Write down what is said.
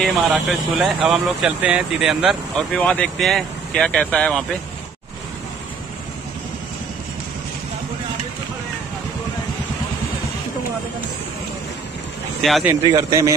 ये महाराष्ट्र स्कूल है। अब हम लोग चलते हैं सीधे अंदर और फिर वहाँ देखते हैं क्या कैसा है वहाँ पे। यहाँ से एंट्री करते हैं मेन।